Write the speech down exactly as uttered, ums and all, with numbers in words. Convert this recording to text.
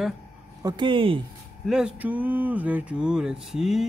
Okay, let's choose, let's choose, let's see.